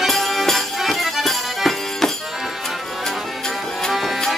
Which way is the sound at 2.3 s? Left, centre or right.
Centre.